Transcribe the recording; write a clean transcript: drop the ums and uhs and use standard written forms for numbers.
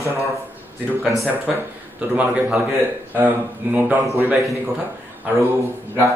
যিটো কনচেপ্ট হয়, তো তোমালোকে ভালকে নোট ডাউন কৰিবা এইখিনি কথা। আৰু গ্ৰাফ।